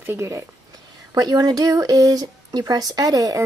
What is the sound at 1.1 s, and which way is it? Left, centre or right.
Speech, right.